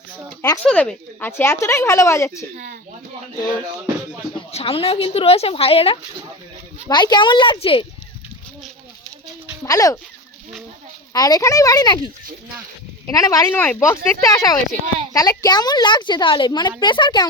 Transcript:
100 দেবে। আচ্ছা, এতটাই ভালো বাজাচ্ছে। তো সামনেও কিন্তু রয়েছে ভাইয়েরা। ভাই, কেমন লাগছে? ভালো। আর এখানেই বাড়ি নাকি? এখানে বাড়ি নয়, বক্স দেখতে আসা হয়েছে। তাহলে কেমন লাগছে তাহলে, মানে প্রেসার কেমন?